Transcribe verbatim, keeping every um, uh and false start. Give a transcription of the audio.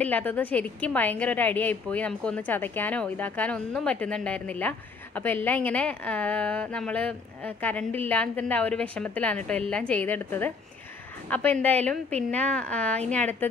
ഇല്ലാത്തത് ശരിക്കും ഭയങ്കര ഒരു അടിയായിപ്പോയി. നമുക്കൊന്ന് ചതയ്ക്കാനോ ഇതാക്കാനോ ഒന്നും പറ്റുന്നുണ്ടായിരുന്നില്ല. അപ്പോൾ എല്ലാം ഇങ്ങനെ നമ്മൾ കറണ്ട് ഇല്ലാത്തതിന്റെ ആ ഒരു വിഷമത്തിലാണ് കേട്ടോ എല്ലാം ചെയ്തെടുത്തത്. അപ്പോൾ എന്തായാലും പിന്നെ ഇനി അടുത്ത.